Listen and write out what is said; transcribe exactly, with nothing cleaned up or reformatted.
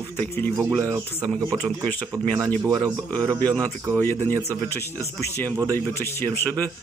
W tej chwili w ogóle od samego początku jeszcze podmiana nie była rob- robiona, tylko jedynie co spuściłem wodę i wyczyściłem szyby.